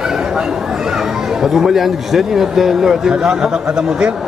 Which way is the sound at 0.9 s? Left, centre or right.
Centre.